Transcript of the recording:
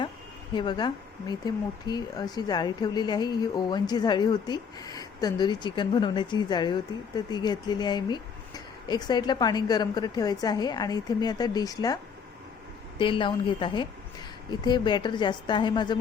हे बघा, मी इथे मोठी अशी जाळी ठेवलेली आहे. ही ओव्हनची जाळी होती, तंदुरी चिकन बनवण्याची ही जाळी होती, तर ती घेतलेली आहे मी. एक साईडला पाणी गरम करत ठेवायचं आहे आणि इथे मी आता डिशला तेल लावून घेत आहे. इथे बॅटर जास्त आहे माझं.